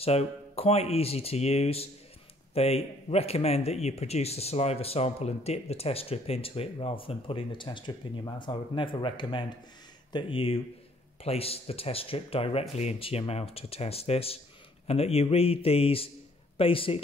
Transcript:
So quite easy to use. They recommend that you produce the saliva sample and dip the test strip into it rather than putting the test strip in your mouth. I would never recommend that you place the test strip directly into your mouth to test this, and that you read these basic